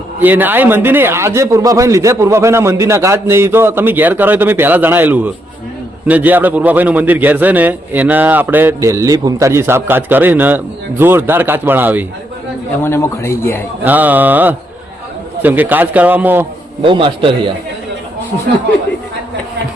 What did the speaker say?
એને આ મંદિર નહીં, આજે પૂર્વાભાઈ લીધે પૂર્વાભાઈના મંદિરના કાચ નહીં તો તમે ઘેર કરો, તમે પહેલા જણાયેલું છે. ને જે આપણે પૂર્વાભાઈનું મંદિર ઘેર છે ને, એના આપણે દિલ્હી ફૂમતાજી સાહેબ કાચ કરીને જોરદાર કાચ બનાવી. એમાં ને એમાં ખડાઈ ગયા. હા, જેમ કે કાચ કરવામાં બહુ માસ્ટર છે યાર.